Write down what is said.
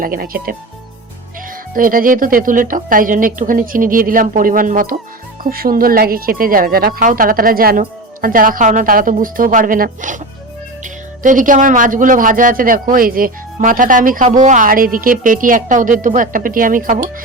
লাগে না খেতে। তো এটা যেহেতু তেঁতুলের টক, তাই জন্য একটুখানি চিনি দিয়ে দিলাম পরিমাণ মতো। খুব সুন্দর লাগে খেতে, যারা যারা খাও তারা তারা জানো, আর যারা খাও না তারা তো বুঝতেও পারবে না। তো এদিকে আমার মাছগুলো ভাজা আছে, দেখো এই যে মাথাটা আমি খাবো, আর এদিকে পেটি একটা ওদের দেবো, একটা পেটি আমি খাবো।